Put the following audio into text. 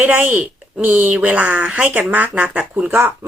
ได้มีเวลาให้กันมากนัก แต่คุณก็